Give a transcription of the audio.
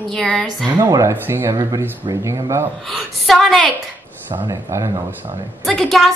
Years. You know what I've seen everybody's raging about? Sonic! Sonic. I don't know what Sonic. It's like a gas